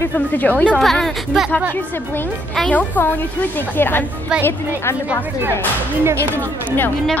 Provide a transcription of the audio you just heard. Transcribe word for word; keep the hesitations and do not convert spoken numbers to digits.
Your phone because you're always on No, but, it. You talk but, but to your siblings. I, no phone. You're too addicted. But, I'm Anthony. but, but I'm the boss of the day. You never. Anthony, no. You never.